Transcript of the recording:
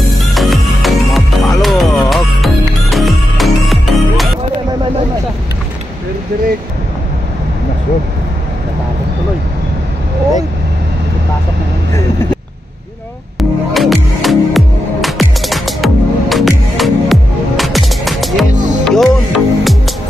Mapalo. Direct. Nasod. Natakot tuloy. Oy. Pasok na yun. You know? Yes, yun.